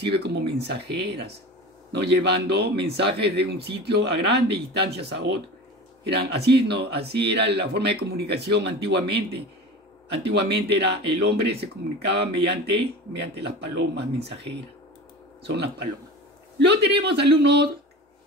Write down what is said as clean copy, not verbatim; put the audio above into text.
Como mensajeras, ¿no? Llevando mensajes de un sitio a grandes distancias a otro. Eran así, ¿no? Así era la forma de comunicación antiguamente. Antiguamente era el hombre se comunicaba mediante las palomas mensajeras. Son las palomas. Luego tenemos, alumnos,